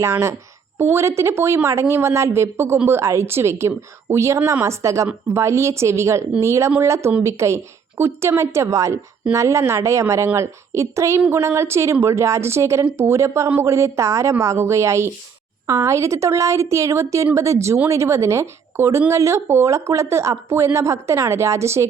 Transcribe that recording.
ആണ്. പൂരത്തിന് പോയി മടങ്ങിവന്നാൽ വെപ്പുകൊമ്പ് അഴിച്ചുവെക്കും. ഉയർന്ന മസ്തകം, വലിയ ചെവികൾ, നീളമുള്ള തുമ്പിക്കൈ, കുറ്റമറ്റ വാൽ, നല്ല നടയമരങ്ങൾ ഇത്രയും ഗുണങ്ങൾ ചേരുമ്പോൾ രാജശേഖരൻ പൂരപ്പറമ്പുകളിലെ താരമാകുകയായി. 1979 ജൂൺ 20-ന് കൊടുങ്ങല്ലൂർ പോളക്കുളത്ത് അപ്പു എന്ന ഭക്തനാണ് രാജശേഖരനെ.